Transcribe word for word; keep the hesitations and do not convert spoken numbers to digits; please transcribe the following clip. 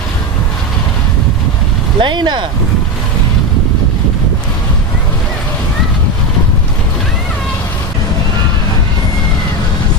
Lena!